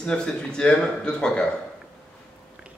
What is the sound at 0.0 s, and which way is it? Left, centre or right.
A man's voice, centre.